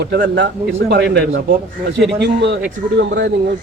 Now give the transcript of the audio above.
തോറ്റതല്ല എന്ന് പറയണ്ടായിരുന്നു. അപ്പോൾ അത് ശരിക്കും എക്സിക്യൂട്ടീവ് മെമ്പറായ നിങ്ങൾ.